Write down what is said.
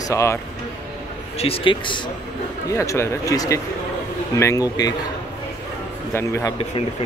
Are cheese cakes, ये अच्छा लग रहा है, cheese cake, mango cake. Then we have different different.